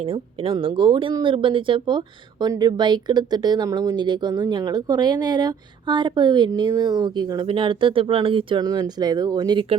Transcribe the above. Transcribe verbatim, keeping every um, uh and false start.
പിന്നെ ഒന്നും കൂടി ഒന്ന് നിർബന്ധിച്ചപ്പോൾ ഓനൊരു ബൈക്ക് എടുത്തിട്ട് നമ്മൾ മുന്നിലേക്ക് വന്നു. ഞങ്ങൾ കുറേ നേരം ആരപ്പോൾ വരുന്നതെന്ന് നോക്കിക്കണം. പിന്നെ അടുത്തെത്തിയപ്പോഴാണ് കിച്ചുവാണെന്ന് മനസ്സിലായത്. ഓനിരിക്കണ.